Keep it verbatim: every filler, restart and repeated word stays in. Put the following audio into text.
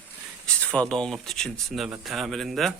İstifadə olunub tikintisində və təmirində.